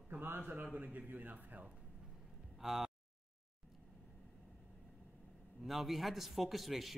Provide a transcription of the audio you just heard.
Commands are not going to give you enough help. Now we had this focus ratio.